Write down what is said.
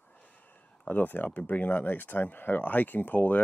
I don't think I'll be bringing that next time. I got a hiking pole there.